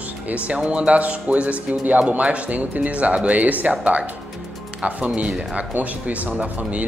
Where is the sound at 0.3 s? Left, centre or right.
Right.